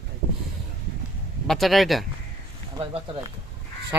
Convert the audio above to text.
বাচ্চাটা এটা? ভাই, বাচ্চাটা এটা।